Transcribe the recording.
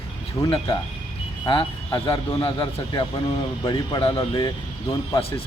घेऊ नका. हां, 1000-2000साठी आपण बळी पडायला लागले. 2-500.